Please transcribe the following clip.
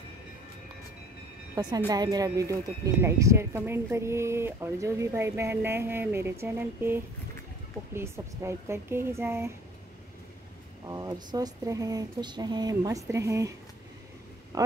पसंद आए मेरा वीडियो तो please like share comment करिए। और जो भी भाई बहन नए हैं मेरे चैनल पे वो प्लीज़ सब्सक्राइब करके ही जाएं। और स्वस्थ रहें, खुश रहें, मस्त रहें। और।